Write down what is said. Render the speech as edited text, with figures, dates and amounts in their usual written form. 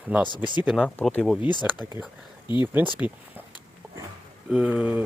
Нас висіти на противовісах таких. І, в принципі,